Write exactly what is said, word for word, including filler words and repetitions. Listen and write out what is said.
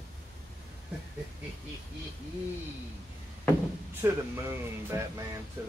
To the moon, Batman, to